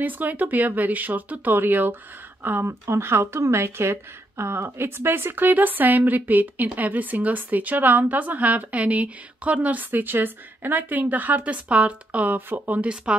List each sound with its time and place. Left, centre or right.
0.0 s a woman's voice: right
2.6 s speech: right
5.3 s a woman's voice: right
12.4 s a woman's voice: right